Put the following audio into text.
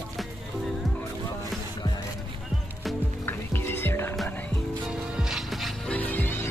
और बाप ने सिखाया है, कभी किसी से डरना नहीं।